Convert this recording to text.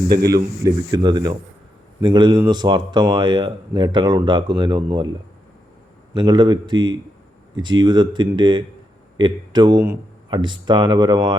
എന്തെങ്കിലും ലഭിക്കുന്നതിനോ നിങ്ങളിൽ നിന്ന് സ്വാർത്ഥമായ നേട്ടങ്ങളുണ്ടാക്കുന്നതിനോ ഒന്നുമല്ല. നിങ്ങളുടെ വ്യക്തി ജീവിതത്തിന്റെ ഏറ്റവും അടിസ്ഥാനപരമായ.